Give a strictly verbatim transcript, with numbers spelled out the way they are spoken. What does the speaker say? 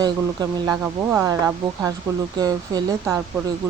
এগুলোকে আমি লাগাবো। আর আব্বু ঘাসগুলোকে ফেলে তারপরে এগুলো।